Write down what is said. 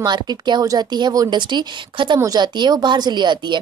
Market क्या हो जाती है, वो इंडस्ट्री खत्म हो जाती है, वो बाहर चली जाती है।